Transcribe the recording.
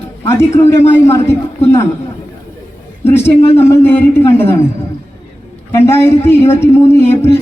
അതിക്രൂരമായി മർദ്ദിക്കുന്ന ദൃശ്യങ്ങൾ നമ്മൾ നേരിട്ട് കണ്ടതാണ്. 2023 ഏപ്രിൽ.